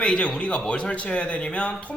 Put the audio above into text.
이제 우리가 뭘 설치해야 되냐면.